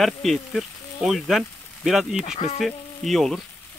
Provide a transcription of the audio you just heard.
Sert bir ettir. O yüzden biraz iyi pişmesi iyi olur.